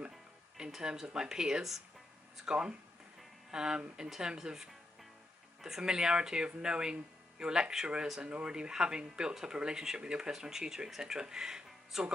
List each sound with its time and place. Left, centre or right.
0.7 s speech: centre